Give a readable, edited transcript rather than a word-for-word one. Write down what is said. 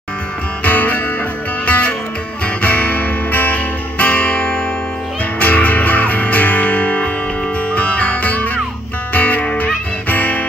(no speech)